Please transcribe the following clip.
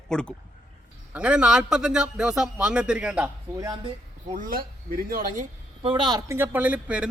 കൊടുക്കും. അങ്ങനെ 45-ാം ദിവസം വന്നെത്തിരിക്കണ്ട. സൂര്യാന്തി ഫുള്ള് വിരിഞ്ഞു തുടങ്ങി. ഇപ്പോൾ ഇവിടെ അർത്തിങ്കപ്പള്ളിയിൽ.